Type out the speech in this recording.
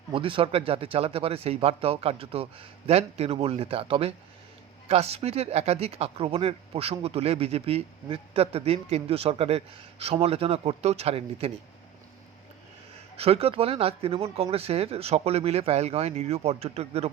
মোদী সরকার যাতে চালাতে পারে সেই বার্তাও কার্যত দেন তৃণমূল নেতা। তবে কাশ্মীরের একাধিক আক্রমণের প্রসঙ্গ তুলে বিজেপি নেতৃত্বাধীন কেন্দ্রীয় সরকারের সমালোচনা করতেও ছাড়েননি তিনি। সৈকত বলেন, আজ তৃণমূল কংগ্রেসের সকলে মিলে পেহেলগাঁওয়ে নিরীহ পর্যটকদের।